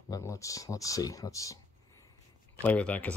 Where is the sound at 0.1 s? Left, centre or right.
Centre.